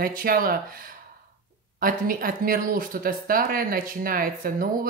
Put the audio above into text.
Начало отмерло что-то старое, начинается новое.